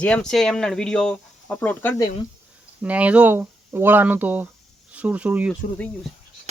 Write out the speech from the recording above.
જેમ છે એમના વિડીયો અપલોડ કરી દઈ હું. ને અહીંયા જો ઓળાનું તો સુર શરૂ થઈ ગયું છે.